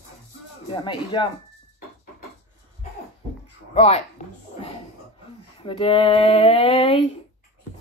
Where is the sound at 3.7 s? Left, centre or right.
Centre.